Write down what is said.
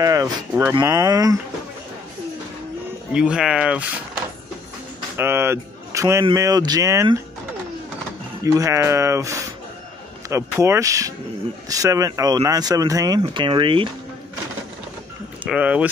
Have Ramon. You have Twin Mill Gin. You have a Porsche 917. Can't read. What's